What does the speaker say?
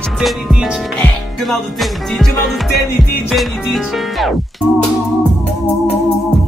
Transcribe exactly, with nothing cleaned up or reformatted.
Danny D J, canal do Danny D J, canal do Danny D J, Danny D J.